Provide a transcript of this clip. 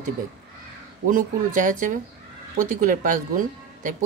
গতিবেগ। অনুকূল যা হচ্ছে প্রতিকূলের 5 গুণ, তাই।